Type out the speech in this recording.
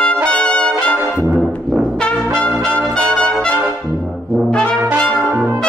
(no speech)